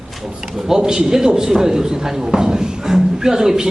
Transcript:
없을 거예요. 없지. 얘도 없으니까 얘도 없으니까 단위가 없지. B화성의 B.